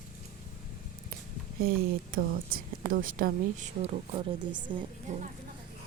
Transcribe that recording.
এই তো দুষ্টামি শুরু করে দিছে ও।